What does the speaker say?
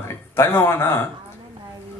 தாய்மாமானா.